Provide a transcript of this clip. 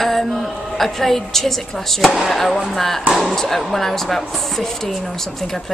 I played Chiswick last year, I won that, and when I was about 15 or something I played.